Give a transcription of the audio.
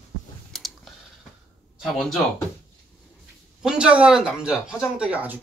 자, 먼저 혼자 사는 남자 화장대가 아주